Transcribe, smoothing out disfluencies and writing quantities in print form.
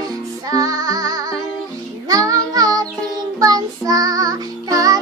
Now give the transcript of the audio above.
Ng ating bansa.